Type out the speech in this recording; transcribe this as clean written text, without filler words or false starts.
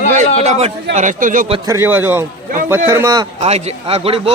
ભાઈ ફટાફટ આ રસ્તો જો, પથ્થર જેવા જો, આમ પથ્થરમાં આ ઘોડી બહુ.